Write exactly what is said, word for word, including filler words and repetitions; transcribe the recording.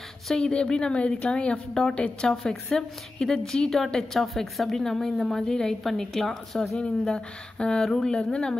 So இதை எப்படி நம்ம எழுதிக்கலாம்? F dot h of x, இதை g dot h of x அப்படின்னு நம்ம இந்த மாதிரி ரைட் பண்ணிக்கலாம். ஸோ அகைன் இந்த ரூல்லேருந்து நம்ம.